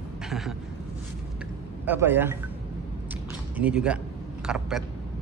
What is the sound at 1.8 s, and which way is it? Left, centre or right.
Speech, centre.